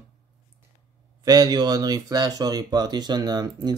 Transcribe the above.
Failure on reflash or repartition.